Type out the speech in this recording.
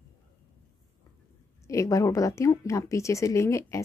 एक बार और बताती हूँ, यहाँ पीछे से लेंगे।